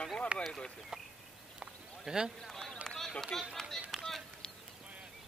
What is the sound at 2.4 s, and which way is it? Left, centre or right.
Run, centre.